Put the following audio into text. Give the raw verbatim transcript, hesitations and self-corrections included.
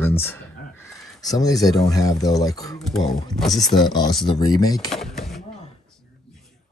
Some of these I don't have though, like, whoa, is this the, oh, this is the remake?